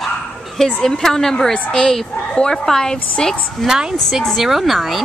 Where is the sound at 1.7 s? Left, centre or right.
Centre.